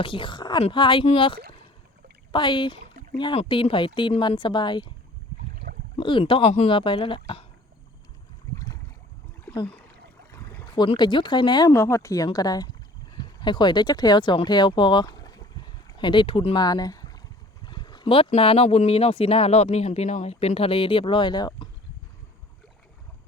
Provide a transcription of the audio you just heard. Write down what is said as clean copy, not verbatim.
ขี้คร้านพายเฮือไป ย่างตีนไผตีนมันสบาย มื้ออื่นต้องเอาเฮือไปแล้วแหละ ฝนก็หยุดไคแน่ เมือฮอดเถียงก็ได้ ให้ข่อยได้จักแถวสองแถวพอ ให้ได้ทุนมาแน่ เบิดนาน้องบุญมีน้องสีหน้ารอบนี้หั่นพี่น้องเอ้ย เป็นทะเลเรียบร้อยแล้ว